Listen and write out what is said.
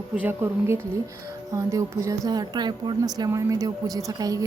पूजा करून घेतली. देवपूजाचा ट्रायपॉड नसल्यामुळे मी देवपूजेचा काही.